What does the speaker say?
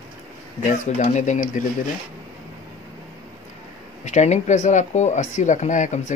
Gas को जाने देंगे धीरे धीरे। स्टैंडिंग प्रेशर आपको 80 रखना है कम से।